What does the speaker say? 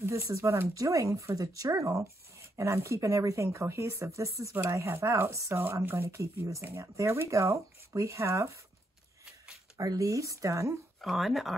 This is what I'm doing for the journal, and I'm keeping everything cohesive. This is what I have out, so I'm going to keep using it. There we go. We have our leaves done on